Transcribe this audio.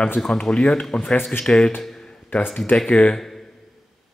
Ganze kontrolliert und festgestellt, dass die Decke